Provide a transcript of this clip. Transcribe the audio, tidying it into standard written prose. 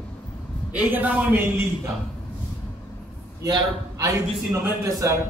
এইকেইটা মই মেইনলি শিকাম। ইয়াৰ IUPAC নমেনক্লেচাৰ।